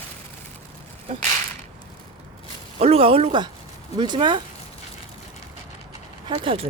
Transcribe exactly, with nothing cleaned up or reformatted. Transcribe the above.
어. 얼른 가, 얼른 가. 물지 마. 핥아주.